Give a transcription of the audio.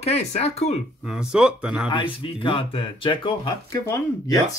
Okay, sehr cool. So, dann habe ich die Karte. Jacko hat gewonnen. Jetzt.